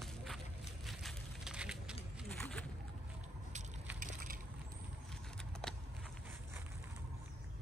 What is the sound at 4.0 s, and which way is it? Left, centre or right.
Crushing, right.